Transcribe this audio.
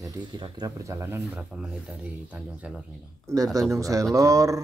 Jadi kira-kira perjalanan berapa menit dari Tanjung Selor nih, Bang? Dari Tanjung Selor.